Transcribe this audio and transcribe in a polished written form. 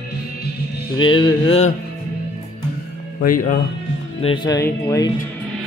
Wait, they say wait.